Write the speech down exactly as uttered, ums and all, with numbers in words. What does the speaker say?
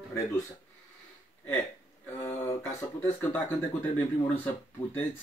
redusă. E, ca să puteți cânta cântecul, trebuie în primul rând să puteți